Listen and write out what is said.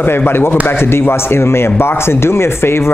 Up, everybody? Welcome back to DRoss MMA and Boxing. Do me a favor.